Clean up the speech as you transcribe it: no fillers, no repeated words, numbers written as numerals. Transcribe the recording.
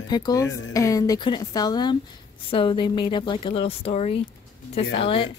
Pickles, and they couldn't sell them, so they made up like a little story to sell it.